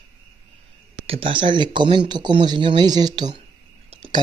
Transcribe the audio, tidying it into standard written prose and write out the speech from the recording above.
¿Qué pasa? Les comento cómo el Señor me dice esto.